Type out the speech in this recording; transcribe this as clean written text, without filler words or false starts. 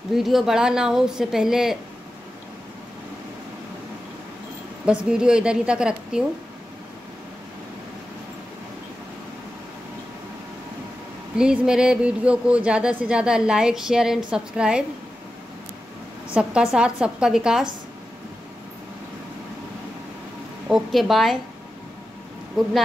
Video बड़ा ना हो उससे पहले बस वीडियो इधर ही तक रखती हूँ। प्लीज़ मेरे वीडियो को ज़्यादा से ज़्यादा like, share and subscribe. सबका साथ सबका विकास। Okay, bye, good night.